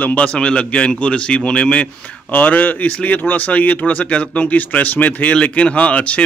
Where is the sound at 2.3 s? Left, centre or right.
Left.